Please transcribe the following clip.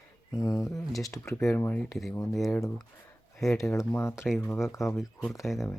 Just prepare ಮಾಡಿ ಇಟ್ಟಿದ್ದೀವಿ. ಒಂದು ಎರಡು ಹೇಟೆಗಳು ಮಾತ್ರ ಇವಾಗ ಕಾವಿಗೆ ಕೂರ್ತಾ ಇದ್ದಾವೆ.